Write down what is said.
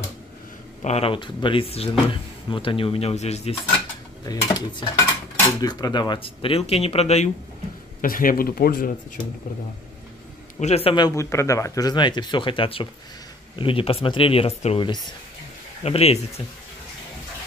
Пара, вот футболист с женой. Вот они у меня уже здесь. Тарелки эти. Буду их продавать. Тарелки я не продаю. Я буду пользоваться, чем буду продавать. Уже Самвел будет продавать. Уже, знаете, все хотят, чтобы люди посмотрели и расстроились. Облезете.